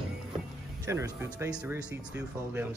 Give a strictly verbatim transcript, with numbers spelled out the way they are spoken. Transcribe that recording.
Generous boot space, the rear seats do fold down.